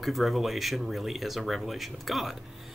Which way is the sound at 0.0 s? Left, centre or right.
Centre.